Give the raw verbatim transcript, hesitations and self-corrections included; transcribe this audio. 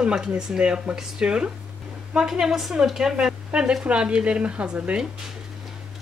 Makinesinde yapmak istiyorum. Makinem ısınırken ben, ben de kurabiyelerimi hazırlayayım.